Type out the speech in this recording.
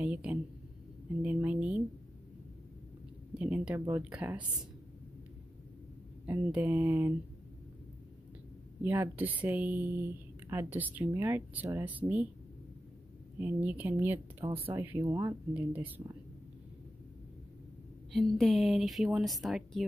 You can, and then my name, then enter broadcast, and then you have to say add to StreamYard, so that's me. And you can mute also if you want, and then this one. And then if you want to start